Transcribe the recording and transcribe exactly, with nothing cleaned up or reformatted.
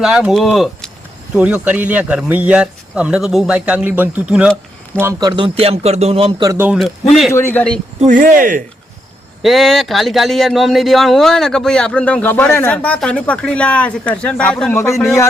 લામ હો ચોરીઓ કરી લે ઘરમાં યાર. અમને તો બહુ માઈક કાંગલી બનતું તું ને, હું આમ કર દઉં ને તેમ કર દઉં ને આમ કર દઉં ને. કોની ચોરી કરી? તું એ. એ ખાલી ખાલી યાર નોમ નહીં દેવાનું હોય ને કે ભાઈ, આપણને તમને ખબર હે ને. કરશનભા તને પકડી લાયા છે, કરશનભાઈ. આપણું મગજ નહીં.